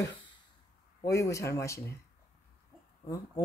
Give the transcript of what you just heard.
어이구, 잘 마시네. 어?